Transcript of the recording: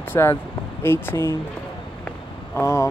Size 18.